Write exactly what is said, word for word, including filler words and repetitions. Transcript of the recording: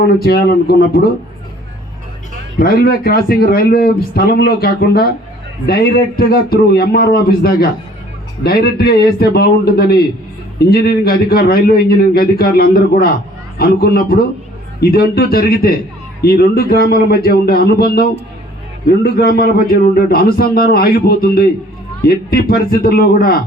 చేయాలనుకున్నప్పుడు railway crossing railway స్థలంలో కాకుండా డైరెక్ట్గా through MRO office దాకా డైరెక్ట్గా వేస్తే బాగుంటుందని ఇంజనీరింగ్ అధికారులు, రైల్వే ఇంజనీరింగ్ అధికారులు అందరూ కూడా అనుకున్నప్పుడు, ఇదంటూ జరిగితే ఈ రెండు గ్రామాల మధ్య ఉండే అనుబంధం, రెండు గ్రామాల మధ్య ఉండే అనుసంధానం ఆగిపోతుంది. ఎట్టి పరిస్థితుల్లో కూడా.